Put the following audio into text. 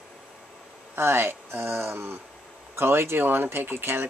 Alright, Chloe, do you want to pick a category?